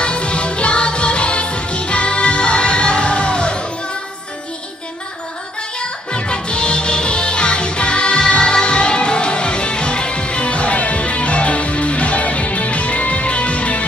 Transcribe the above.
全力で好きだ。好きって魔法だよ。また君に会いたい。